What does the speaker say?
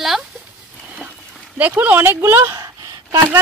দেখুন অনেকগুলো কাঁকড়া।